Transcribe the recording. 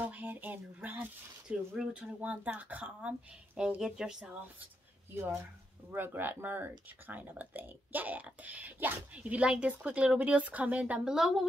Go ahead and run to rue21.com and get yourself your Rugrat merch kind of a thing. Yeah. If you like this quick little videos, comment down below. What